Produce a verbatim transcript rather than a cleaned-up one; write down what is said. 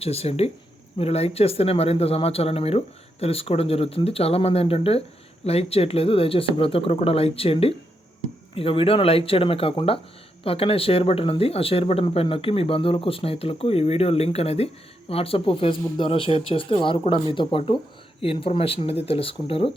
చేసేయండి. మీరు లైక్ చేస్తేనే మరింత సమాచారాన్ని మీరు తెలుసుకోవడం జరుగుతుంది. చాలామంది ఏంటంటే లైక్ చేయట్లేదు. దయచేసి ప్రతి ఒక్కరు కూడా లైక్ చేయండి. ఇక వీడియోను లైక్ చేయడమే కాకుండా పక్కనే షేర్ బటన్ ఉంది. ఆ షేర్ బటన్ పైన నొక్కి మీ బంధువులకు, స్నేహితులకు ఈ వీడియో లింక్ అనేది వాట్సాప్, ఫేస్బుక్ ద్వారా షేర్ చేస్తే వారు కూడా మీతో పాటు ఈ ఇన్ఫర్మేషన్ అనేది తెలుసుకుంటారు.